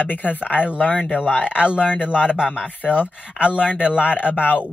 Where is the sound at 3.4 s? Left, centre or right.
Left.